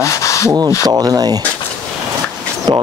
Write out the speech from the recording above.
To thế này. To.